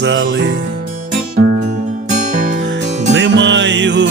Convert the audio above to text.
Не маю.